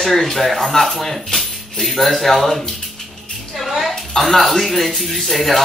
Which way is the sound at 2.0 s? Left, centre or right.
Centre.